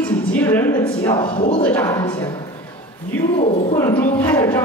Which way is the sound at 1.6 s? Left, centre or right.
Centre.